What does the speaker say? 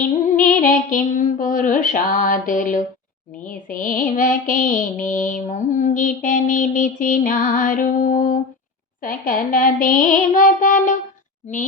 కిన్నెర కింపురుషాదులు నీ సేవకై నీ ముంగిట నిలిచినారు. సకల దేవతలు నీ.